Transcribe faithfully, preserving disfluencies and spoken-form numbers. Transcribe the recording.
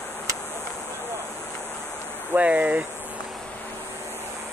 喂。